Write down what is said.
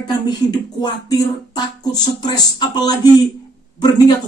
Kami hidup khawatir, takut, stres, apalagi berniat.